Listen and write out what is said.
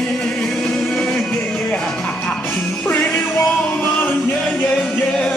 Yeah, yeah. Pretty woman, yeah, yeah, yeah.